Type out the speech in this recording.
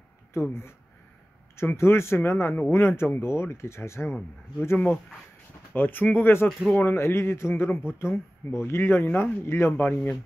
또 좀 덜 쓰면 한 5년 정도 이렇게 잘 사용합니다. 요즘 뭐 중국에서 들어오는 LED 등들은 보통 뭐 1년이나 1년 반이면.